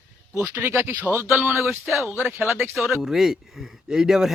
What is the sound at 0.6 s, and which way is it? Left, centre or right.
Speech, right.